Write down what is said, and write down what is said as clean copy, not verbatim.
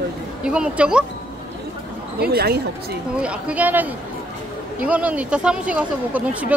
이거 먹자고? 너무 양이 적지. 아, 그게 아니라 이거는 이따 사무실 가서 먹고 넌 집에.